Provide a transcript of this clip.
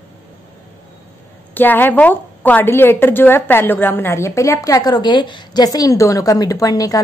क्या है वो क्वाड्रिलेटरल जो है पैरेललोग्राम बना रही है। पहले आप क्या करोगे, जैसे इन दोनों का मिड पॉइंट निकालो।